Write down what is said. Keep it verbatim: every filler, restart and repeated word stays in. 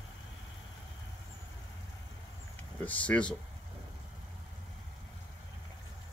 The sizzle.